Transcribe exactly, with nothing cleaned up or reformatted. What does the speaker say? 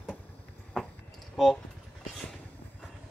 Pull.